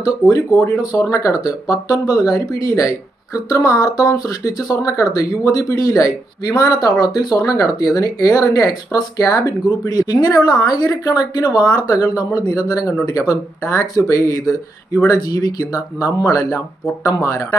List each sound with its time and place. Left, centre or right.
0.0 s speech: left
13.7 s speech: left
15.2 s speech: left